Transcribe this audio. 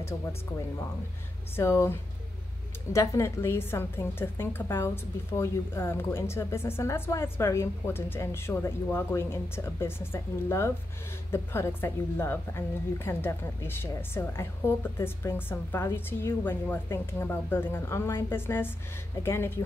Or what's going wrong. So definitely something to think about before you go into a business. And that's why it's very important to ensure that you are going into a business that you love, the products that you love, and you can definitely share. So I hope this brings some value to you when you are thinking about building an online business. Again, if you